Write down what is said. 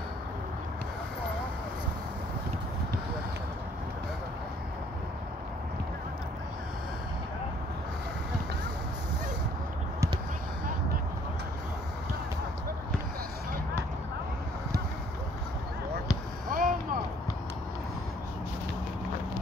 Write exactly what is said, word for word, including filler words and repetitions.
Almost.